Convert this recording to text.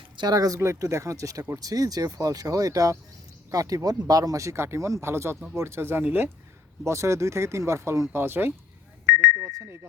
চারা গাছগুলো একটু দেখানোর চেষ্টা করছি যে ফলসহ। এটা কাটিমন, 12 মাসি কাটিমন, ভালো যত্ন পরিচর্যা নিলে বছরে 2 থেকে 3 বার ফলন পাওয়া যায়। তো দেখতে পাচ্ছেন এই।